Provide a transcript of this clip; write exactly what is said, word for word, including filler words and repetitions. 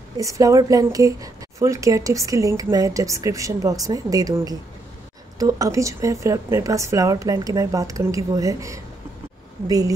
इस flower plant के full care tips की लिंक मैं डिस्क्रिप्शन बॉक्स में दे दूँगी। तो अभी जो मैं मेरे पास फ्लावर प्लांट की मैं बात करूँगी वो है बेली।